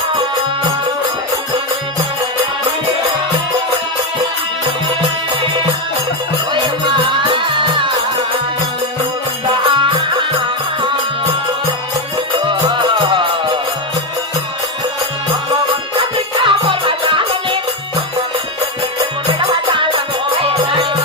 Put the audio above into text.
ఓయమ్మా.